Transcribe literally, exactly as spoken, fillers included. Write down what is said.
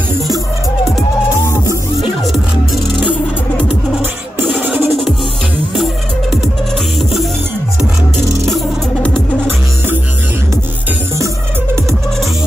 (no speech)